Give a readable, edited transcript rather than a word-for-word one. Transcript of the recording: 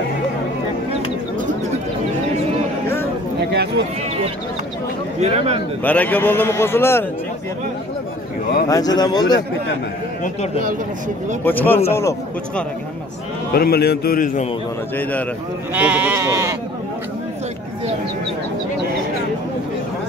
Beraman dedi. Baraka bo'ldimi qo'zilar? Yo'q. Qanchadan bo'ldi? 14. Qo'chqor sovliq. Qo'chqor aka hammasi. 1 million 400 dan bo'ldi ana jaydari. Qo'zi qo'chqor.